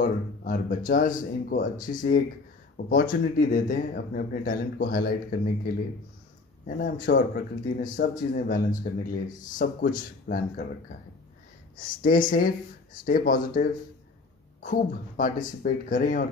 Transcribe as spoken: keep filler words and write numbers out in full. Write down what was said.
और आर बच्चाज, इनको अच्छी सी एक अपॉर्चुनिटी देते हैं अपने अपने टैलेंट को हाईलाइट करने के लिए। And I am sure प्रकृति ने सब चीज़ें बैलेंस करने के लिए सब कुछ प्लान कर रखा है। Stay safe, stay positive, खूब पार्टिसिपेट करें और।